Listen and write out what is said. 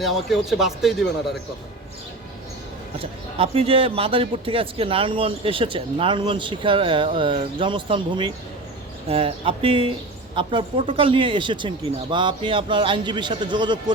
আমাকে হচ্ছে বাঁচতেই দিবে না, ডাইরেক্ট কথা। আচ্ছা, আপনি যে মাদারীপুর থেকে আজকে নারায়ণগঞ্জ এসেছেন, নারায়ণগঞ্জ শিক্ষার জন্মস্থান ভূমি, আপনি আপনার প্রোটোকল নিয়ে এসেছেন কিনা বা আপনি আপনার আইনজীবীর সাথে যোগাযোগ।